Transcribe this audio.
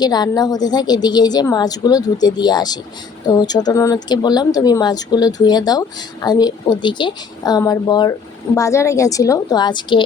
রান্না হতে থাকে, এদিকে এই যে মাছগুলো ধুতে দিয়ে আসি। তো ছোটো ননদকে বললাম তুমি মাছগুলো ধুয়ে দাও, আমি ওদিকে আমার বর বাজারে গেছিলো, তো আজকে।